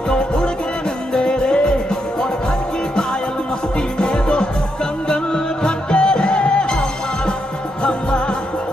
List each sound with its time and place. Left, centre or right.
0.1 s music: left
4.0 s music: left